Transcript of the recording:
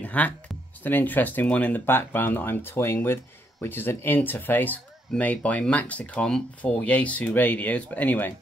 Hacked. Just an interesting one in the background that I'm toying with, which is an interface made by Maxicom for Yaesu radios. But anyway,